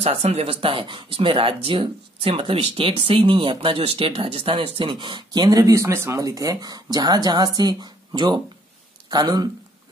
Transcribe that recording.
शासन व्यवस्था है इसमें राज्य से मतलब स्टेट से ही नहीं है, अपना जो स्टेट राजस्थान है उससे नहीं, केंद्र भी उसमें सम्मिलित है। जहां जहां से जो कानून।